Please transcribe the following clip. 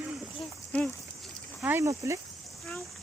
Hi ಮಪ್ಪಲೆ.